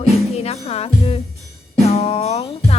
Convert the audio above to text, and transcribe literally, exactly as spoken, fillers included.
อีกทีนะคะหนึ่ง สองสาม